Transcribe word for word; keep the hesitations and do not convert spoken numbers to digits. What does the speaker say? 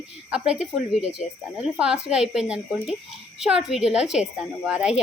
అప్పుడైతే full video చేస్తాను. ఫాస్ట్గా అయిపోయింది అనుకోండి, షార్ట్ వీడియోలాగా చేస్తాను. వారాహి.